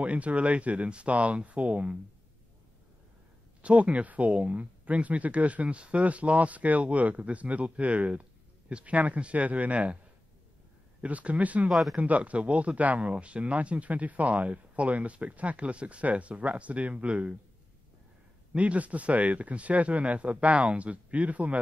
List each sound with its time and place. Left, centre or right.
0.0 s speech: right
3.6 s speech: right
11.0 s speech: right
18.5 s speech: right